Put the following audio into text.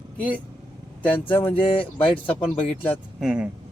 की त्यांचं म्हणजे बाईट्स आपण बघितल्यात. हम्म, हम्म.